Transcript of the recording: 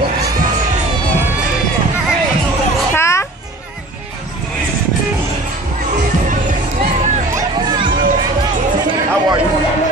Huh? How are you?